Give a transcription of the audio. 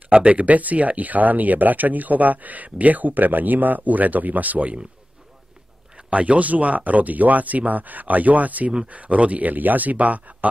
A Bekbecija i Hanije, braća njihova, bjehu prema njima u redovima svojim. A Jozua rodi Joacima, a Joacim rodi Elijaziba, a